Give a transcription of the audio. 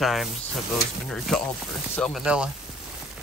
Times have those been recalled for salmonella?